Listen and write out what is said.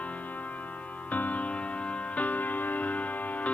(no speech)